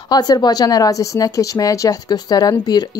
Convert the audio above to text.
Azərbaycan ərazisinə keçməyə cəhd göstərən bir